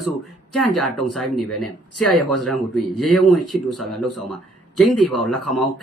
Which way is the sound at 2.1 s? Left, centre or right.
Centre.